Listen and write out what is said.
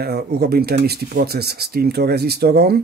Urobím ten istý proces s týmto rezistorom.